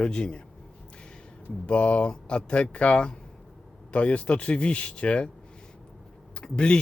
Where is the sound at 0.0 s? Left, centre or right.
Centre.